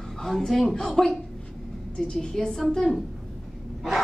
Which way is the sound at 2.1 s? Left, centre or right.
Centre.